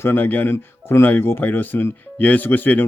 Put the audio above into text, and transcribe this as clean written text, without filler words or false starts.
불안하게 하는 코로나19 바이러스는 예수 그리스도의 이름으로.